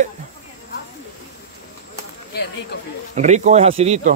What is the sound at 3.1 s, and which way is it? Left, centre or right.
Speech, right.